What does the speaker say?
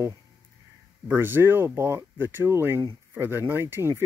Brazil bought the tooling for the 1950.